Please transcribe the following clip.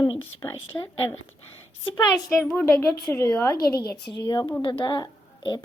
Mıydı siparişler? Evet. Siparişleri burada götürüyor, geri getiriyor. Burada da.